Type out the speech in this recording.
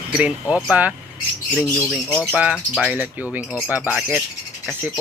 Green Opa, Green Euwing Opa, Violet Euwing Opa. Bakit? Kasi po